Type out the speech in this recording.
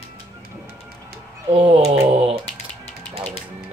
Oh, that was